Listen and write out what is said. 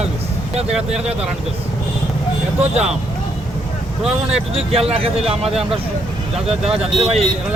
এক জায়গাতে এক জায়গায় দাঁড়ানো এত জাম। প্রশাসন একটু যদি খেয়াল রাখে তাহলে আমরা যারা যাত্রীবাহী।